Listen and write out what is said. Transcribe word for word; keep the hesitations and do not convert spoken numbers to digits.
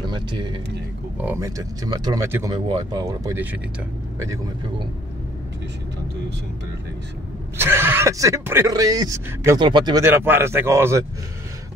Lo metti, Ecco. Oh, metti, te lo metti come vuoi, Paolo, poi decidi te. Vedi come più. Sì, sì, tanto io sempre il race. Sempre il race, che te l'ho fatti vedere a fare queste cose.